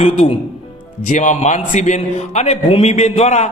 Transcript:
હતું, જેમાં માનસીબેન અને ભૂમિબેન દ્વારા.